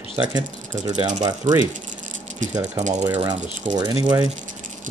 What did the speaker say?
Second because they're down by 3. He's got to come all the way around to score anyway.